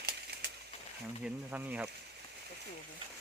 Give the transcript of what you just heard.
ให้มันเห็นทางนี้ครับ